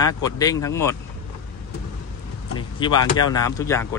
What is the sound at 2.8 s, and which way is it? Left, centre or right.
Speech, centre.